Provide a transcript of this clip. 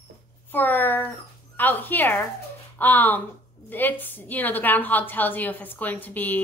For out here, it's, you know, the groundhog tells you if it's going to be